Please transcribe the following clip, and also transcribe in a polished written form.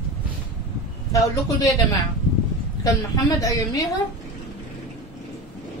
هقول لكم ليه يا جماعة. كان محمد اياميها.